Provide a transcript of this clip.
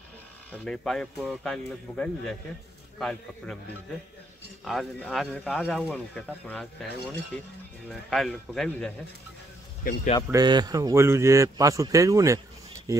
એટલે એ પાઇપ કાલ લગભગ આવી જાય છે, કાલ કે પરમ દિવસે. આજ આવવાનું કહેતા, પણ આજ ત્યાં આવ્યો નથી, એટલે કાલ લગભગ આવી જાય. કેમ કે આપણે ઓલું જે પાછું ફેરવું ને એ.